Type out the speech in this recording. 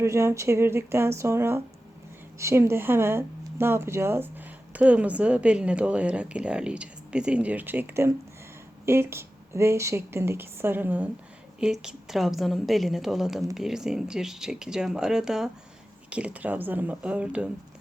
Öreceğim çevirdikten sonra şimdi hemen ne yapacağız? Tığımızı beline dolayarak ilerleyeceğiz. Bir zincir çektim. İlk V şeklindeki sarının ilk trabzanın beline doladım. Bir zincir çekeceğim arada. İkili trabzanımı ördüm.